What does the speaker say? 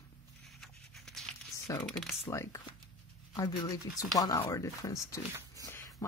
So it's like, I believe it's 1 hour difference to my